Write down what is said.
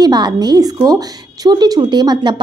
बाद में इसको छोटे छोटे मतलब।